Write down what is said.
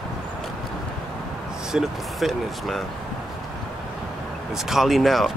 Syneco Fitness, man. It's calling out.